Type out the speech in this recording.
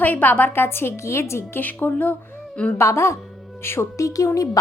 বাবার কাছে গিয়ে জিজ্ঞেস করলো, বাবা, সত্যি কি উনি